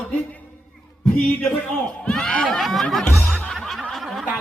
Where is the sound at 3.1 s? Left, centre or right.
Centre.